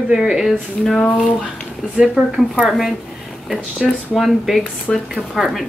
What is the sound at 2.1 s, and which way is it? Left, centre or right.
Speech, centre.